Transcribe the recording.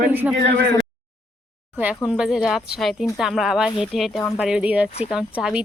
এখন বাজে রাত 3:30। আমরা আবার হেঁটে হেঁটে এখন বাড়ির দিকে যাচ্ছি, কারণ চাবি।